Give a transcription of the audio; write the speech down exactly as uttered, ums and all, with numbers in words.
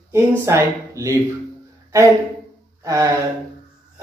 inside leaf, and uh,